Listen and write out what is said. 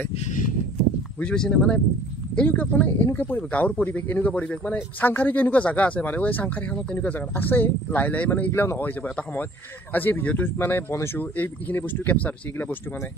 বুজি পাইছেনে? মানে এনেকুৱা পৰিৱেশ, গাঁৱৰ পৰিৱেশ, এনেকুৱা পৰিৱেশ, মানে চাংসাৰিতো এনেকুৱা জেগা আছে, মানে এই চাংসাৰিখনত এনেকুৱা জেগা আছে, লাহে লাহে মানে এইগিলাও নহয় যাব এটা সময়ত। আজি এই ভিডিঅ'টো মানে বনাইছোঁ, এইখিনি বস্তু কেপচাৰ হৈছে, এইগিলা বস্তু মানে।